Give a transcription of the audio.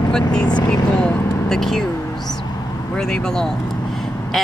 Put these people, the queues, where they belong.